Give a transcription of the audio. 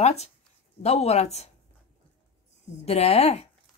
دورة الدراع.